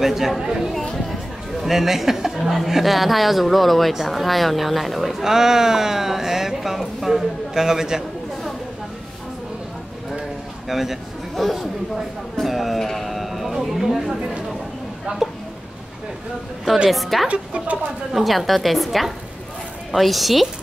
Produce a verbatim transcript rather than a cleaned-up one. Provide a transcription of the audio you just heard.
奶奶。对啊，它有乳酪的味道，它有牛奶的味道。啊，哎，棒棒，刚刚没讲，刚没讲。呃。どうですか？文ちゃんどうですか？おいしい？